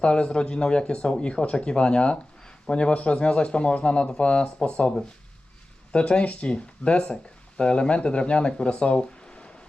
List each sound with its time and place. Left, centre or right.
0.0 s a man's voice: centre